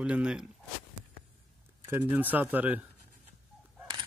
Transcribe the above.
Конденсаторы.